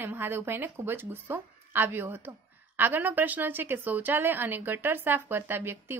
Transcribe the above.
મહાદેવભાઈને ખૂબ જ ગુસ્સો આવ્યો હતો. આગળનો પ્રશ્ન છે કે શૌચાલય અને ગટર સાફ કરતા વ્યક્તિ.